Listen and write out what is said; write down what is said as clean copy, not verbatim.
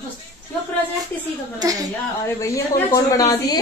यो project इसी का बनाया यार। अरे भैया कौन कौन बना दिए?